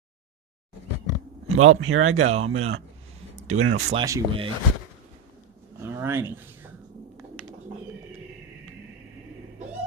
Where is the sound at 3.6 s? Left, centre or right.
Right.